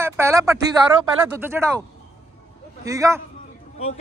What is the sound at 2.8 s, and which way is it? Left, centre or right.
Speech, centre.